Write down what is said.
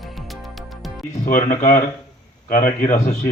स्वर्णकार कारागीर असोसिएशन.